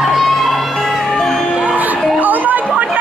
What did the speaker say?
Oh my god,